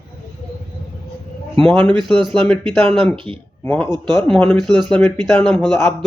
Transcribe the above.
মহানবী সাল্লাল্লাহু আলাইহি ওয়াসাল্লামের পিতার নাম কি? উত্তর, মহানবী সাল্লাল্লাহু আলাইহি ওয়াসাল্লামের পিতার নাম হলো আব্দুল।